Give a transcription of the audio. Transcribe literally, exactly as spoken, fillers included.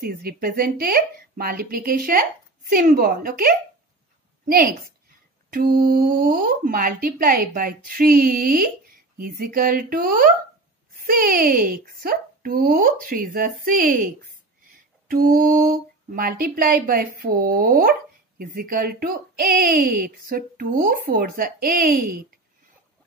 Is represented multiplication symbol. Okay. Next, two multiplied by three is equal to six. So two threes are six. two multiplied by four is equal to eight. So two fours are eight.